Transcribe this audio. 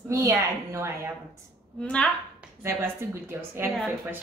Me, I no, I haven't. Nah. It's like we're still good girls. Yeah, go for your question.